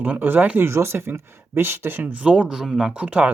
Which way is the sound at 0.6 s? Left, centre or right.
Right.